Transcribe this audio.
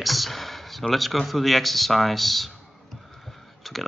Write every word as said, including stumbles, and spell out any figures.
Yes, so let's go through the exercise together.